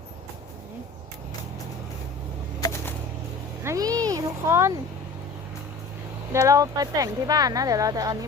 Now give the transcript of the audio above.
นี่ทุกคน เดี๋ยวเราไปแต่งที่บ้านนะ เดี๋ยวเราจะเอานี้